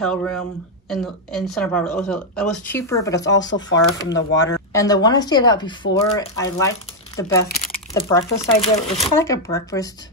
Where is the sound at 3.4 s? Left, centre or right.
Left.